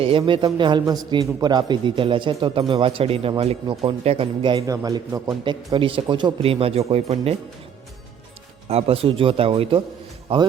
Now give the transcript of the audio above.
એ મેં તમને હાલમાં સ્ક્રીન ઉપર આપી દીધેલા છે, તો તમે વાછરડીના માલિકનો કોન્ટેક અને ગાયના માલિકનો કોન્ટેક કરી શકો છો ફ્રીમાં, જો કોઈ પણને આ પશુ જોતા હોય તો. હવે.